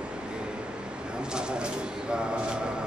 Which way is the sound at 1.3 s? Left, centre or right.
Right.